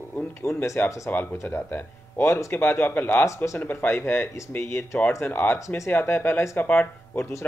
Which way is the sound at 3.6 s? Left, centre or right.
Left.